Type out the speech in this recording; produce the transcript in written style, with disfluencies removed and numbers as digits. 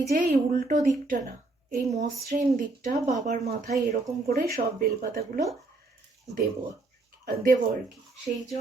যে এই উল্টো দিকটা না, এই মসৃণ দিকটা বাবার মাথায় এরকম করে সব বেলপাতাগুলো দেবো আর কি। সেই জন্য।